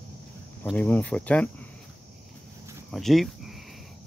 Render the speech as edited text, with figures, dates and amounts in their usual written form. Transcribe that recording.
Plenty of room for a tent. My Jeep.